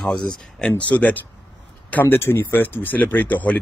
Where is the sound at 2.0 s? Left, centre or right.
Left.